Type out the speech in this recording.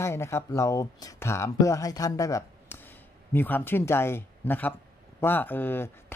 นะครับเราถามเพื่อให้ท่านได้แบบ มีความชื่นใจนะครับว่า